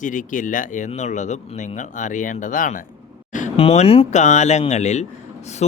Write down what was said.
ിരിക്കില്ല എന്നുള്ളതും നിങ്ങൾ അറിയേണ്ടതാണ്. മുൻകാലങ്ങളിൽ.